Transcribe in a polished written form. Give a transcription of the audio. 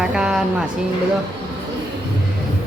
કાકા, માસી બધો.